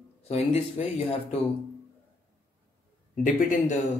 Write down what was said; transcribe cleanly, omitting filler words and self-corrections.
So in this way you have to dip it in the